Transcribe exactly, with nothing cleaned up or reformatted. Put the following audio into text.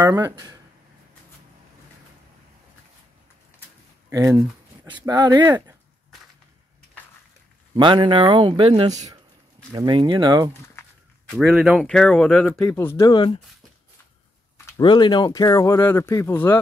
And that's about it. Minding our own business. I mean, you know, really don't care what other people's doing. Really don't care what other people's up.